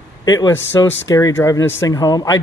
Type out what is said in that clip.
It was so scary driving this thing home. I